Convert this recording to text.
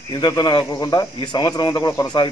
ఇంతటితోనే కాకుండా ఈ సంవత్సరం అంతా కూడా కొనసాగి.